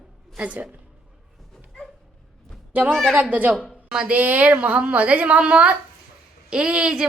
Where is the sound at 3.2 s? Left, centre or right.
Right.